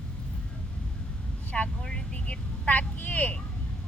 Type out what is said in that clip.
সাগরের দিকে তাকিয়ে।